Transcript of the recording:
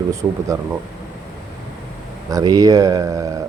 Soup தரணும். நிறைய.